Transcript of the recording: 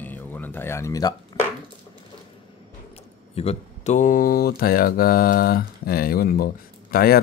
요거는 다이아 아닙니다. 이것도 다이아가, 예, 이건 뭐 다이아.